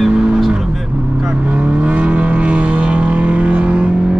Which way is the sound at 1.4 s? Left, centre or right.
Right.